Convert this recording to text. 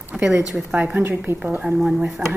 village with 500 people and one with